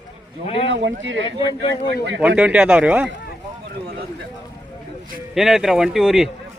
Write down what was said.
120 ಅದಾವ್ರಿ ಇವು. ಏನು ಹೇಳ್ತೀರಾ ಒಂಟಿ ಊರಿ?